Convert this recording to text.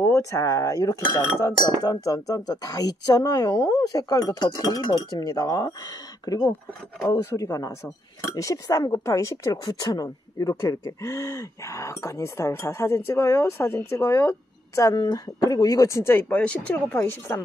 자, 이렇게 짠짠짠짠짠짠 다 있잖아요. 색깔도 더티 멋집니다. 그리고 어우 소리가 나서 13 곱하기 17 9,000원. 이렇게 약간 이 스타일. 자, 사진 찍어요. 사진 찍어요. 짠. 그리고 이거 진짜 이뻐요. 17 곱하기 13.